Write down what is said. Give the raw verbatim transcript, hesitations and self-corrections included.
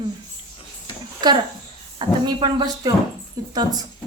करा आता, मी पण बसते हो इथंच.